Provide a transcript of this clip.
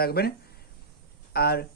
রাখবেন। আর।